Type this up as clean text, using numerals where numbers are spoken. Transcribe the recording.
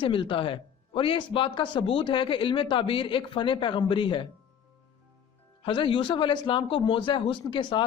से मिलता है और ये इस बात का सबूत है कि इल्म ताबीर एक फ़न पैगंबरी है। हज़रत यूसुफ अलैहिस्सलाम को मौज़ा हुस्न के साथ।